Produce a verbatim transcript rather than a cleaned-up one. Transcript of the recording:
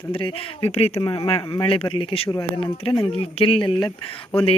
ಅಂದರೆ ವಿಪರೀತ ಮಳೆ ಬರಲಿಕ್ಕೆ ಶುರುವಾದ ನಂತರ ನನಗೆ ಈ ಗೆಲ್ಲೆಲ್ಲ ಒಂದು.